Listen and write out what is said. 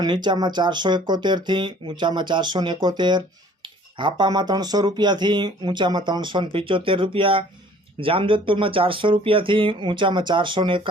નીચામાં 471થી ઊંચામાં 471. હાપામાં 300 રૂપિયાથી ઊંચામાં 375 રૂપિયા. જામજોધપુરમાં 400 રૂપિયાથી ઊંચામાં 451.